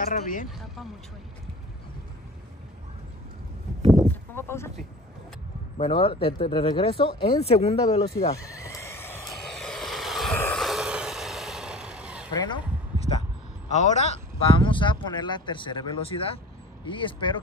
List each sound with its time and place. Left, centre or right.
0.0 s speech: left
4.1 s speech: centre
5.8 s speech: centre
8.4 s vehicle: centre
12.3 s a sound: centre
13.7 s speech: left